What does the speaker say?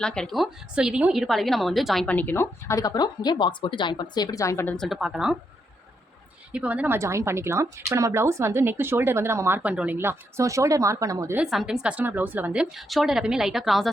கிடைக்கும். ஸோ இதையும் இடுப்பளவையும் நம்ம வந்து ஜாயின் பண்ணிக்கணும். அதுக்கப்புறம் இங்கே பாக்ஸ் போட்டு ஜாயின் பண்ணணும். ஸோ எப்படி ஜாயின் பண்ணுறதுன்னு சொல்லிட்டு பார்க்கலாம். இப்போ வந்து நம்ம ஜாயின் பண்ணிக்கலாம். இப்போ நம்ம ப்ளவுஸ் வந்து நெக் ஷோல்டர் வந்து நம்ம மார்க் பண்ணுறோம் இல்லைங்களா? So shoulder mark பண்ணும்போது சம்டைம்ஸ் கஸ்டமர் ப்ளவுஸில் வந்து ஷோல்டர் எப்பயுமே லைட்டாக கிராஸாக.